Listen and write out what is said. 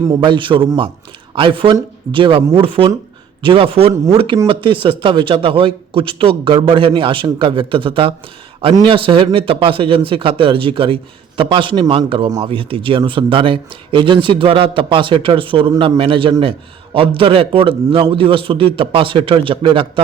Mobile શોરૂમમાં iPhone જેવા phone મૂળ કિંમતથી સસ્તા વેચાતા હોય કુછ તો ગડબડ હૈની આશંકા વ્યક્ત થતાં અન્ય શહેરની તપાસ એજન્સી ખાતે અરજી કરી તપાસની માંગ કરવામાં આવી હતી. જે અનુસંધાને એજન્સી દ્વારા તપાસ હેઠળ શોરૂમના મેનેજરને of the record 9 દિવસ સુધી તપાસ હેઠળ જકડી રાખતા.